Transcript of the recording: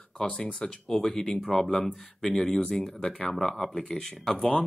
causing such overheating problem when you're using the camera application. A warm